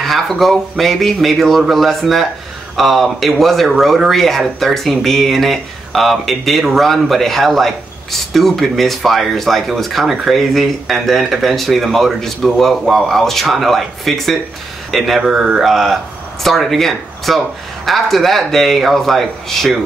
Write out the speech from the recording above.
Half ago, maybe a little bit less than that. It was a rotary. It had a 13B in it. It did run, but it had like stupid misfires. Like, it was kind of crazy. And then eventually the motor just blew up while I was trying to like fix it. It never started again. So after that day, I was like, shoot.